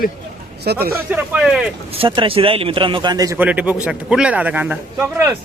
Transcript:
1700 रुपये. 1700 जाईल मित्रांनो. कांद्याची क्वालिटी बघू शकता. कुठला दादा कांदा? चौकरस.